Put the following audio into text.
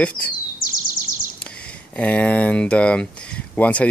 And once I